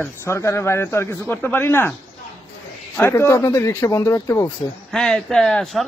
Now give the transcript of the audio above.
সরকারের বাইরে তো আর কিছু করতে পারি না। সরকার তো আপনাদের রিক্সা বন্ধ রাখতে বলছে। হ্যাঁ, এটা।